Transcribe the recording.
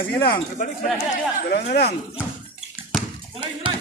Sige lang. Dalawa na lang.